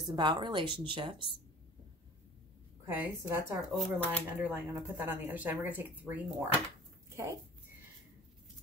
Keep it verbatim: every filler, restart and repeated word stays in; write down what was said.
About relationships. Okay, so that's our overlying, underlying. I'm gonna put that on the other side. We're gonna take three more, okay?